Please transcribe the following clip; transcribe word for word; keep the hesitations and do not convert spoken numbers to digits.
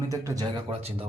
একটা জায়গা করার চিন্তা।